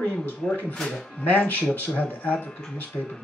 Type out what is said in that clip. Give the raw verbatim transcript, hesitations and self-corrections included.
Was working for the Manships, who had the Advocate newspaper.